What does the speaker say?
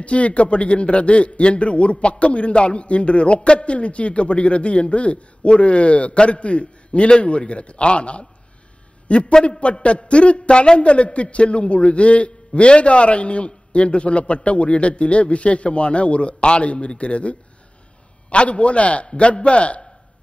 நிச்சயிக்கப்படுகின்றது என்று ஒரு பக்கம் இருந்தாலும் இன்று ரொக்கத்தில் நிச்சயிக்கப்படுகிறது என்று ஒரு கருத்து நிலவி வருகிறது. ஆனால் இப்படிப்பட்ட திருத்தலங்களுக்கு செல்லும் பொழுது வேதாரண்யம் என்று சொல்லப்பட்ட ஒரு இடத்திலே விசேஷமான ஒரு ஆலயம் இருக்கிறது. அதுபோல கர்ப்ப